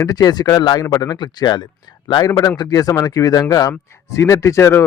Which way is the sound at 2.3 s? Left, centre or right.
Left.